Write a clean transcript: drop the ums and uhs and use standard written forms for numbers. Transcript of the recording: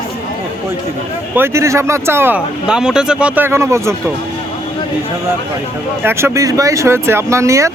35 আপনার চাওয়া। দাম উঠেছে কত এখনো পর্যন্ত? 20,000, 22,000। 120-22 হয়েছে। আপনার নিয়ত?